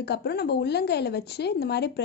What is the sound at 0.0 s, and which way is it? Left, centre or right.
A woman's voice, left.